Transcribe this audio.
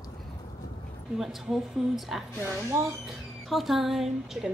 We went to Whole Foods after our walk. Call time. Chicken.